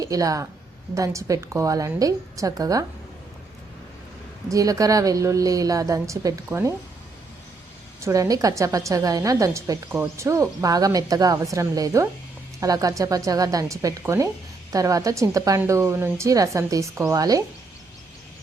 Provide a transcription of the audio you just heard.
ఇలా దంచి పెట్టుకోవాలండి చక్కగా. జీలకర్ర వెల్లుల్లి ఇలా దంచి పెట్టుకొని చూడండి, కచ్చపచ్చగా అయినా దంచి పెట్టుకోవచ్చు, బాగా మెత్తగా అవసరం లేదు. అలా కచ్చపచ్చగా దంచి పెట్టుకొని తర్వాత చింతపండు నుంచి రసం తీసుకోవాలి.